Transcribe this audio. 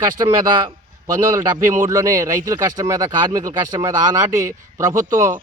కష్టం మీద 1973లోనే రైతుల కష్టం మీద, కార్మికుల కష్టం మీద ఆనాటి ప్రభుత్వం.